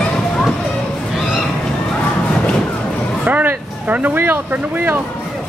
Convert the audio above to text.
Turn it. Turn the wheel. Turn the wheel.